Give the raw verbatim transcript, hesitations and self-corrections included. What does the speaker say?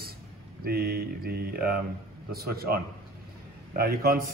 The, the, um, the switch on. Now you can't